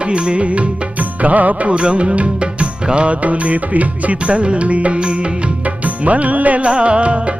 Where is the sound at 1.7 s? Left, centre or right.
Right.